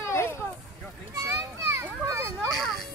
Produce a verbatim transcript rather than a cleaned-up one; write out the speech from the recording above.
You don't think so?